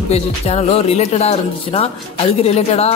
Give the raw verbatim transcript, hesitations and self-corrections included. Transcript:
Page சேனலோ ரிலேட்டடாக இருந்துச்சுன்னா அதுக்கு ரிலேட்டடாக.